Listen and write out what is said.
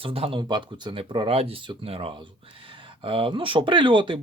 В даному випадку це не про радість от не разу. Ну що, прильоти.